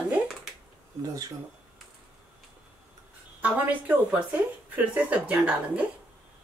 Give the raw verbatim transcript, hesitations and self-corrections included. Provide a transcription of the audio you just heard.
अब हम इसके ऊपर से फिर से सब्जियां डालेंगे।